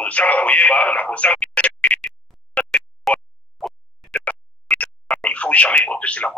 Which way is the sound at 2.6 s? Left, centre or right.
Left.